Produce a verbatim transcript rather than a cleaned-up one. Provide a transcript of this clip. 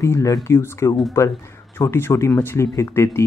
लड़की उसके ऊपर छोटी छोटी मछली फेंक देती।